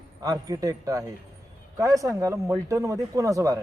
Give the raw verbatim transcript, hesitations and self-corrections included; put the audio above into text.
Architect आहेत. काय सांगाल, मलठणमध्ये कोणाचं वार आहे?